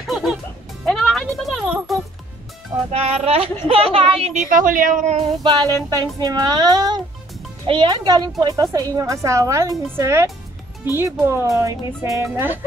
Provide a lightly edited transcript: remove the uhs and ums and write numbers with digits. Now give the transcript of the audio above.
Eh, nawakan niyo ito, ma'am. Oh. Oh, tara. Hindi pa huli ang Valentine's ni ma'am. Ayan, galing po ito sa inyong asawa, si Sir B-Boy Lucena.